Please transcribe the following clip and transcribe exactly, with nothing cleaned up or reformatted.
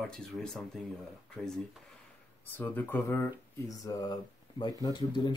Art is really something uh, crazy. So the cover is uh, might not look the